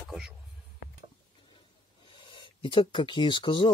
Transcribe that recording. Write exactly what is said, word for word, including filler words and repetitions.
Покажу. Итак, как я и сказал,